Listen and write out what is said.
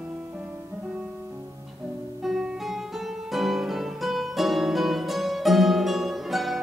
(no speech)